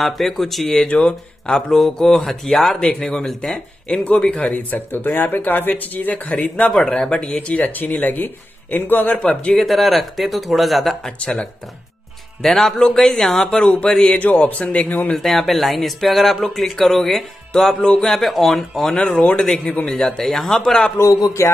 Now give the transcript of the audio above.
यहाँ पे कुछ ये जो आप लोगों को हथियार देखने को मिलते हैं, इनको भी खरीद सकते हो। तो यहाँ पे काफी अच्छी चीजें खरीदना पड़ रहा है, बट ये चीज अच्छी नहीं लगी। इनको अगर पबजी की तरह रखते तो थोड़ा ज्यादा अच्छा लगता। Then आप लोग गाइज यहाँ पर ऊपर ये जो ऑप्शन देखने को मिलता है यहाँ पे लाइन, इस पे अगर आप लोग क्लिक करोगे तो आप लोगों को यहाँ पे ऑनर रोड देखने को मिल जाता है। यहाँ पर आप लोगों को क्या